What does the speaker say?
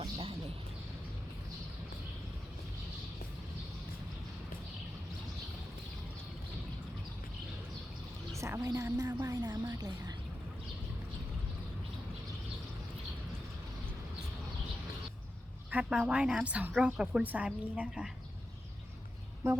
อนได้เลย สระว่ายน้ำน่าว่ายน้ำมากเลยค่ะ พัดมาว่ายน้ำสองรอบกับคุณสามีนะคะ เมื่อ